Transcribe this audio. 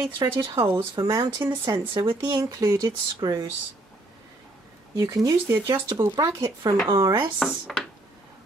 Threaded holes for mounting the sensor with the included screws. You can use the adjustable bracket from RS.